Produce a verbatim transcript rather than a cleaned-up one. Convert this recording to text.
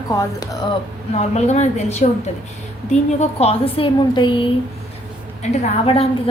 Cause నార్మల్గా మనకు తెలిసే ఉంటుంది. దీని యొక్క కాజెస్ ఏముంటాయి అంటే రావడానికి.